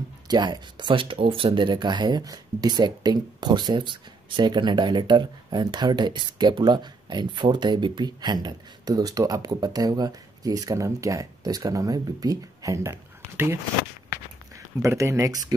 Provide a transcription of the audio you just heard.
क्या है? तो फर्स्ट ऑप्शन दे रखा है dissecting forceps, second है dilator and third है scapula and fourth है बीपी हैंडल। तो दोस्तों आपको पता ही होगा कि इसका नाम क्या है, तो इसका नाम है बीपी हैंडल। ठीक है, बढ़ते हैं नेक्स्ट।